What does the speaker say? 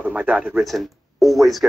My dad had written, "Always go.